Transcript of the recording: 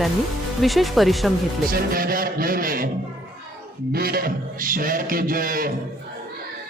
विशेष परिश्रम घेतले. सन 2002 में बीड शहर के जो।